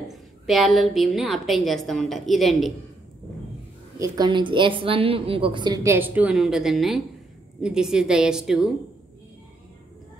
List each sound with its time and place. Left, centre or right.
0.1 s a woman's voice: centre
4.0 s a woman's voice: centre